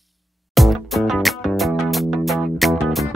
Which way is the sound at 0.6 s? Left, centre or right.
Centre.